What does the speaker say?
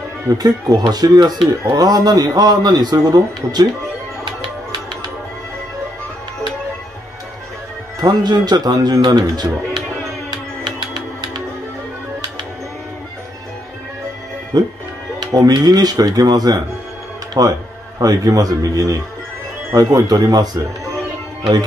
いや、結構走りやすい。ああ、何？ああ、何？そういうこと？こっち？単純っちゃ単純だね、道は。え？あ、右にしか行けません。はい。はい、行きます、右に。はい、コイン取ります。はい、行き